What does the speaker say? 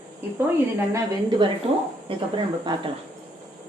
இப்போ இது நல்லா வெந்து வரட்டும். இதுக்கப்புறம் நம்ம பார்க்கலாம்.